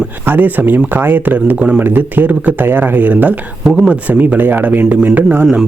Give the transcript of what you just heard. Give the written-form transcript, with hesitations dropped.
அதே சமயம் காயத்திலிருந்து குணமடைந்து தேர்வுக்கு தயாராக இருந்தால் முகமது சமி விளையாட வேண்டும் என்று நான்.